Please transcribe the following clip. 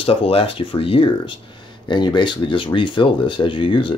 Stuff will last you for years, and you basically just refill this as you use it.